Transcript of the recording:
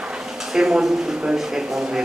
Se modifică și se completează.